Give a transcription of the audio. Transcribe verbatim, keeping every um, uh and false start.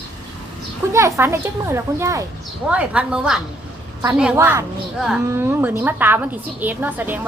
คุณยายฝันได้จักมื้อแล้วคุณยาย โอ้ยพันเมื่อวาน ฝันเมื่อวานนี่ เออ อืมมื้อนี้มาตามวันที่สิบเอ็ดเนาะแสดง